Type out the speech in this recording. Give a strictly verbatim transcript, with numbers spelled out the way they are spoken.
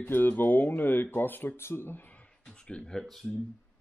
Ligget vågen et godt stykke tid. Måske en halv time.